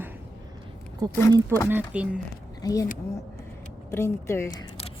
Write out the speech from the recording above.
Kukunin po natin. Ayan oh, printer.